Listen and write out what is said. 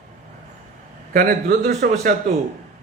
కానీ దురదృష్టవశాత్తు.